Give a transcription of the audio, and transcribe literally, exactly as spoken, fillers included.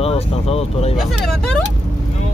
Cansados, cansados, pero ahí va. ¿Ya se levantaron? No.